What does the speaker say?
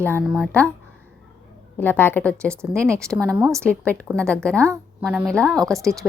ఇలా అనమాట. ఇలా ప్యాకెట్ వచ్చేస్తుంది. నెక్స్ట్ మనము స్లిట్ పెట్టుకున్న దగ్గర మనం ఇలా ఒక స్టిచ్.